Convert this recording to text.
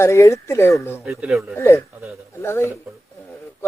എഴുത്തിലേ ഉള്ളൂ. എഴുത്തിലേ ഉള്ളൂ. അല്ലേ? അതെ അതെ. അല്ലാതെ പലപ്പോഴും.